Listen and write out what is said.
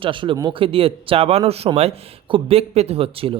আসলে মুখে দিয়ে চাবানোর সময় খুব বেগ পেতে হচ্ছিল।